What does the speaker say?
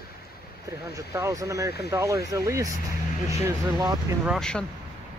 300,000 American dollars at least, which is a lot in Russian.